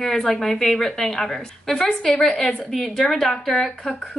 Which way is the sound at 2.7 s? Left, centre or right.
Centre.